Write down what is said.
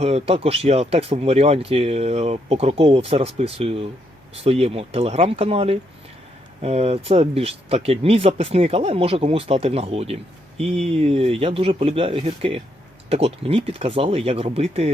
Також я в текстовому варіанті покроково все розписую в своєму телеграм-каналі. Це більш так як мій записник, але може комусь стати в нагоді. І я дуже полюбляю огірки. Так от, мені підказали, як робити.